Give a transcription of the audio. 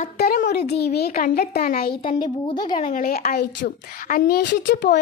അത്തരമൊരു ജീവിയെ കണ്ടെത്താനായി തന്റെ ഭൂതഗണങ്ങളെ അയച്ചു. അന്വേഷിച്ചു പോയ.